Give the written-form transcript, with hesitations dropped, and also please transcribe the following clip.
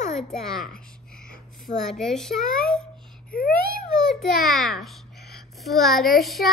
Dash. Fluttershy, Rainbow Dash. Fluttershy.